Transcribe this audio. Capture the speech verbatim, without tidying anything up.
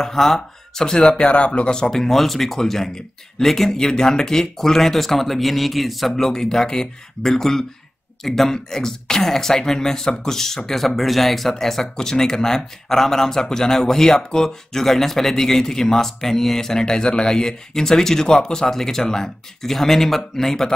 हाँ, सबसे ज़्यादा प्यारा आप लोगों का शॉपिंग मॉल्स भी खुल जाएंगे। लेकिन ये ध्यान रखिए, खुल रहे हैं तो इसका मतलब ये नहीं है कि सब लोग जाके बिल्कुल एकदम एक्साइटमेंट में सब कुछ सबके सब भिड़ जाएं एक साथ, ऐसा कुछ नहीं करना है। आराम आराम से आपको जाना है। वही आपको जो गाइडलाइंस पहले दी गई थी कि मास्क पहनिए, सैनिटाइजर लगाइए, इन सभी चीज़ों को आपको साथ लेके चलना है, क्योंकि हमें नहीं नहीं पता।